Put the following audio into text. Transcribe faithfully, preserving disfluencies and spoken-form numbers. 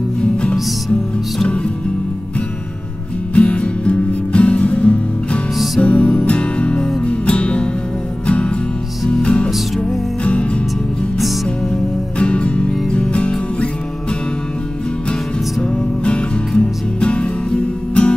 Themselves to you. So many lives are stranded inside mea culpa. It's all because of you.